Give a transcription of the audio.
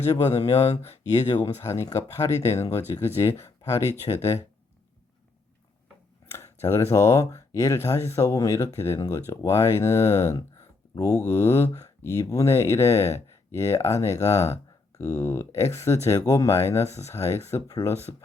집어넣으면 2의 제곱 4니까 8이 되는 거지. 그지? 8이 최대. 자, 그래서 얘를 다시 써보면 이렇게 되는 거죠. Y는 로그 2분의 1에 얘 안에가 그 x제곱 마이너스 4x 플러스.